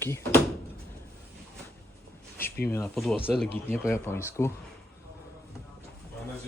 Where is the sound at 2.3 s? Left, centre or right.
Centre.